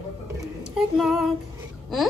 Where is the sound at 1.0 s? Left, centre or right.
Centre.